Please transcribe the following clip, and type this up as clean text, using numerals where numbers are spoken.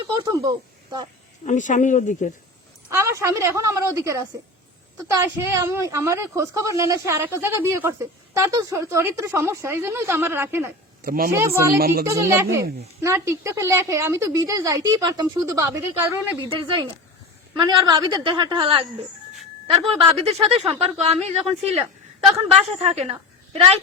প্রথম বউ তার। আমি স্বামীর অধিকার। আমার স্বামীর এখন আমার অধিকার আছে, তো তাই সে আমার খোঁজ খবর নেয় না, সে আর একটা জায়গায় বিয়ে করছে, তার তো চরিত্র সমস্যা, এই জন্যই তো আমার রাখে নাই। তা মামলা দিছেন, সে বলে টিকটকে মামলা দিছেন না আপনি লেখে নাকি? না, টিকটকে লেখে। আমি তো বিদেশ যাইতেই পারতাম, শুধু বাবিদের কারণে বিদেশ যাই না, মানে আর বাবিদের দেখাটা লাগবে। তারপর বাবিদের সাথে সম্পর্ক, আমি যখন ছিলাম তখন বাসা থাকে না, রাত।